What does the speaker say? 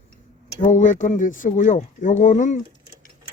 요 위에 건 쓰고요. 요거는.